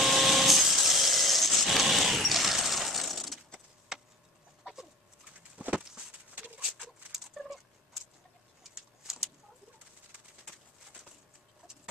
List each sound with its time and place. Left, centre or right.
0.0 s wood: centre
5.7 s a sound: right
7.4 s cat: centre
8.7 s bird: centre